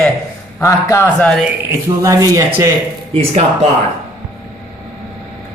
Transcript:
A casa e sulla griglia c'è i scappare.